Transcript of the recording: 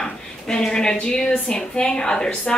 Then you're gonna do the same thing, other side.